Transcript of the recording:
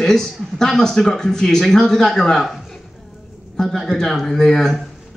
That must have got confusing. How did that go out? How did that go down in the?